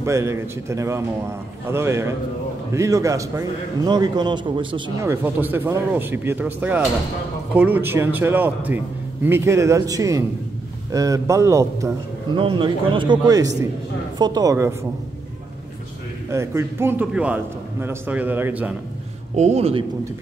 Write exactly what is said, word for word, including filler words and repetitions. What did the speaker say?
Belle che ci tenevamo a, ad avere. Lillo Gaspari, non riconosco questo signore, foto Stefano Rossi, Pietro Strada, Colucci, Ancelotti, Michele Dalcin, eh, Ballotta, non riconosco questi, fotografo. Ecco, il punto più alto nella storia della Reggiana, o uno dei punti più